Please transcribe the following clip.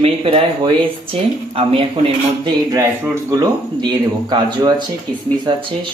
সিমাই প্রায় হয়ে এসছে। আমি এখন এর মধ্যে এই ড্রাই ফ্রুটসগুলো দিয়ে দেবো। কাজু আছে, কিশমিশ আছে,